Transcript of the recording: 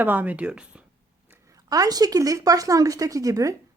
Devam ediyoruz. Aynı şekilde ilk başlangıçtaki gibi.